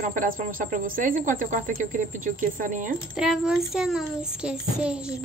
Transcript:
Um pedaço pra mostrar pra vocês. Enquanto eu corto aqui, eu queria pedir o que, Sarinha? Pra você não me esquecer de